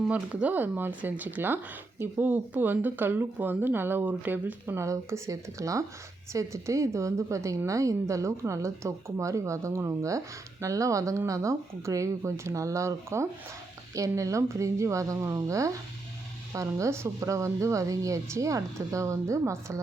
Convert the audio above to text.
இருக்குதோ அது மாதிரி செஞ்சுக்கலாம். இப்போது உப்பு வந்து கல் உப்பு வந்து நல்லா 1 டேபிள் ஸ்பூன் அளவுக்கு சேர்த்துக்கலாம். சேர்த்துட்டு இது வந்து பார்த்திங்கன்னா இந்த அளவுக்கு நல்லா தொக்கு மாதிரி வதங்கணுங்க. நல்லா வதங்கினா தான் கிரேவி கொஞ்சம் நல்லாயிருக்கும். எண்ணெய்லாம் பிரிஞ்சு வதங்கணுங்க. பாருங்கள், சூப்பராக வந்து வதங்கியாச்சு. அடுத்ததாக வந்து மசாலா.